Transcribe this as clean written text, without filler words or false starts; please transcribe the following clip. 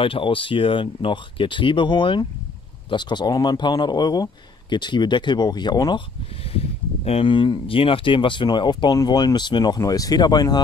Seite aus hier noch Getriebe holen. Das kostet auch noch mal ein paar hundert Euro. Getriebedeckel brauche ich auch noch. Je nachdem, was wir neu aufbauen wollen, müssen wir noch ein neues Federbein haben.